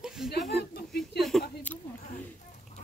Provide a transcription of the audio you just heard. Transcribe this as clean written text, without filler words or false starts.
Dapat picture.